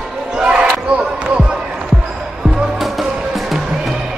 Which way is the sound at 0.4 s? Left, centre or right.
Right.